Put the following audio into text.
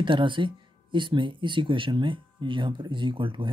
तरह से इसमें, इस इक्वेशन में यहाँ पर is equal to है।